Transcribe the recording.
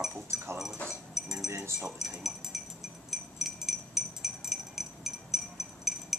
Purple to colourless, and then we then stop the timer.